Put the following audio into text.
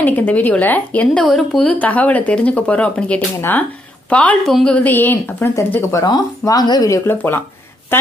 இன்னைக்கு இந்த வீடியோல எந்த ஒரு புது தகவலை தெரிஞ்சுக்க போறோம் அப்படின்னு கேட்டீங்கன்னா, பால் பொங்குவது ஏன் அப்படின்னு தெரிஞ்சுக்க போறோம். வாங்க வீடியோக்குள்ள போலாம்.